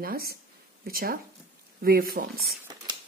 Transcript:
Which are waveforms.